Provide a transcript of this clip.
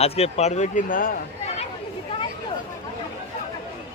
আজকে পারবে কি না?